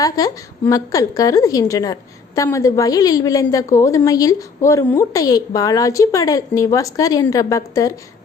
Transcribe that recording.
மக்கள் கருதுகின்றனர். தமது வயலில் விளைந்த கோதுமையில் ஒரு மூட்டையை பாலாஜி படல் நிவாஸ்கர் என்ற பக்தர்